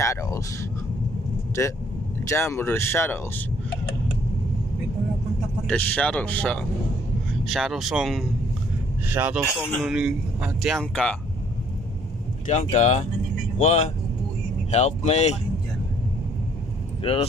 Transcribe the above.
Shadows. The jam of the shadows. May pumupunta pa rin. The shadow song. Shadow song. Shadow song ng Tiangka. Tiangka. What? Help me.